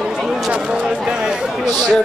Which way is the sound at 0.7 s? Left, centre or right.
Centre.